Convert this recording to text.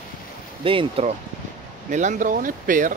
Dentro nell'androne per